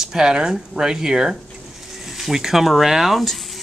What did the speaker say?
Pattern right here. We come around.